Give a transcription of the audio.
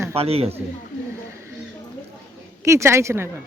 পালিয়ে গেছে। কি চাইছেন এখন?